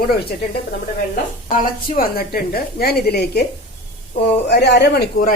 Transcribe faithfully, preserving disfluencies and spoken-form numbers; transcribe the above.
കൂടെ ഒഴിച്ചിട്ടുണ്ട്. ഇപ്പൊ നമ്മുടെ വെള്ളം തിളച്ച് വന്നിട്ടുണ്ട്. ഞാൻ ഇതിലേക്ക് ഒരു അരമണിക്കൂർ.